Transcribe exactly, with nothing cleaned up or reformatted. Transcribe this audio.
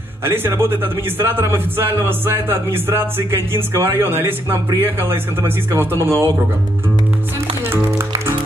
Олеся работает администратором официального сайта администрации Кандинского района. Олеся к нам приехала из Ханты-Мансийского автономного округа. Всем привет.